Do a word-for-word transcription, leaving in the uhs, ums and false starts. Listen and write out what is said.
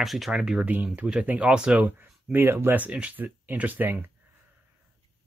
Actually trying to be redeemed, which I think also made it less inter- interesting.